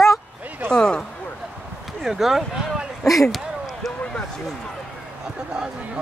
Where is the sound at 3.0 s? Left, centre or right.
Centre.